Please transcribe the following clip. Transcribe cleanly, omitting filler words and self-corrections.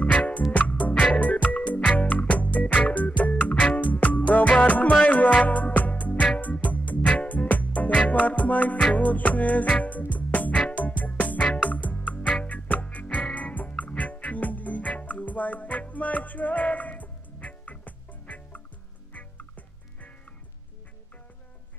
Thou art my rock, thou art my fortress. In thee do I put my trust.